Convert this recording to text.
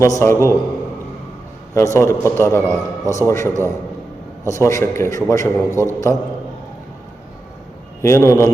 ಹಾಗೂ 2026ರ ಹೊಸ ವರ್ಷಕ್ಕೆ ಶುಭಾಶಯಗಳನ್ನು ಕೋರುತ್ತಾ, ಏನು ನನ್ನ.